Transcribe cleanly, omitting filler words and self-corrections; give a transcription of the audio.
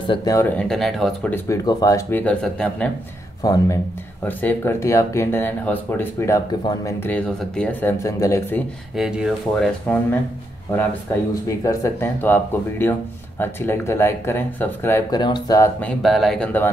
सकते हैं और internet hotspot speed को फास्ट भी कर सकते हैं अपने फ़ोन में और सेव करती है आपकी internet hotspot speed आपके फ़ोन में इंक्रीज हो सकती है Samsung Galaxy A04s phone में, और आप इसका यूज़ भी कर सकते हैं। तो आपको वीडियो अच्छी लगी तो लाइक करें, सब्सक्राइब करें और साथ में ही बेल आइकन दबाना।